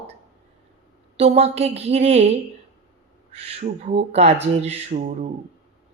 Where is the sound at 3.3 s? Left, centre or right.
Right.